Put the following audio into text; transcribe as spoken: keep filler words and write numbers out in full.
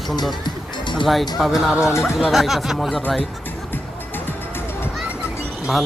সুন্দর রাইড পাবেন। আরও অনেকগুলো রাইড আছে, মজার রাইড, ভালো।